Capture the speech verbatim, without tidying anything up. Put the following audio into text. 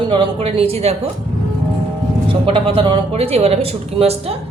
নরম করে নিয়েছি, দেখো সবকটা পাতা নরম করেছি। এবার আমি শুটকি মাছটা।